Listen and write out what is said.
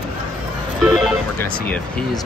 We're gonna see if his